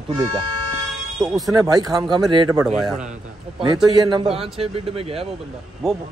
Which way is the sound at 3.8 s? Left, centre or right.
Centre.